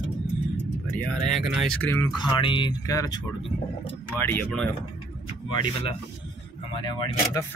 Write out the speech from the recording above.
पर यार एक ना आइसक्रीम खानी क्या छोड़ दूँ, वाड़ी है अपनो, वाड़ी मतलब हमारे यहाँ वाड़ी मतलब।